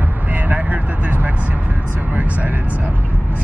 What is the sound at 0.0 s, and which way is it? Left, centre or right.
Vehicle, right.